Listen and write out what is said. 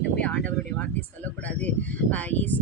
போய் ஆண்டவருடைய வார்த்தையை சொல்லக்கூடாது.